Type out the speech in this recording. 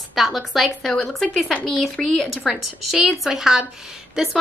That looks like. So it looks like they sent me three different shades. So I have this one.